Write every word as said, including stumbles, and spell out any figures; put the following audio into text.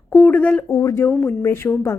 കൂടുതൽ ഊർജവും ഉന്മേഷവും.